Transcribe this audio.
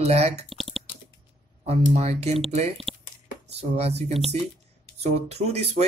Lag on my gameplay. So as you can see, so through this way.